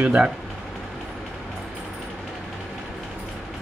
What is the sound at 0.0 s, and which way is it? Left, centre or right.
Speech, right.